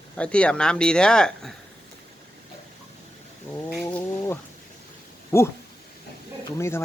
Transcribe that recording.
ไปที่อาบน้ำดีแท้ โอ้ หู ตรงนี้ทำไม